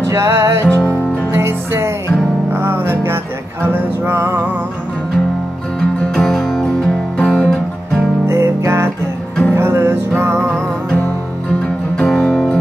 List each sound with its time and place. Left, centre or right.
0.1 s music: right
0.7 s music: left
1.3 s music: right
5.8 s music: centre
8.3 s music: right
9.5 s music: right
12.1 s music: centre